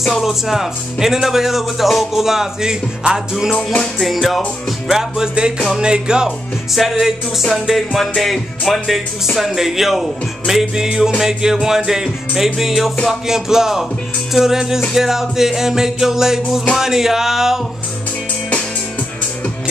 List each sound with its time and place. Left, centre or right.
0.2 s speech: centre
3.5 s music: left
4.0 s music: centre
4.8 s speech: centre
6.7 s music: centre
8.1 s speech: centre